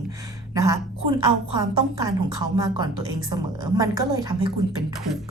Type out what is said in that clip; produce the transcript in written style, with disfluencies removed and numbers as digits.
นะคะคุณเอาความต้องการของเขามาก่อนตัวเองเสมอ มันก็เลยทำให้คุณเป็นทุกข์